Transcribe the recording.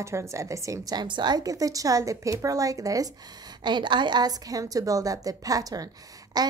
Patterns at the same time. So I give the child a paper like this and I ask him to build up the pattern. And